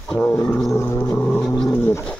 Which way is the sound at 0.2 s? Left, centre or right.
Left.